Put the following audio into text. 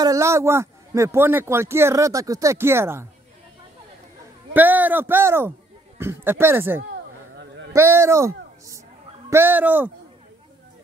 El agua, me pone cualquier reta que usted quiera. Pero, espérese. Pero.